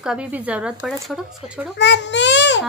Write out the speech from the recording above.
कभी भी ज़रूरत पड़े, छोड़ो इसको, छोड़ो। मम्मी।